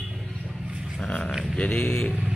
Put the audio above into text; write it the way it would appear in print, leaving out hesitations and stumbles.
Nah, jadi